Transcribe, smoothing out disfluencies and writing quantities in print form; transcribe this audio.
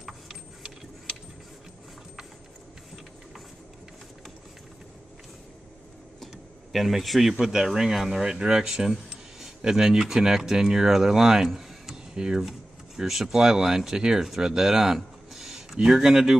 Again, make sure you put that ring on the right direction, and then you connect in your other line, your supply line to here. Thread that on. You're going to do